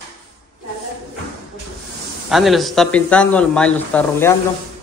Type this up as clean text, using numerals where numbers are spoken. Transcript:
Andy los está pintando, el May los está roleando.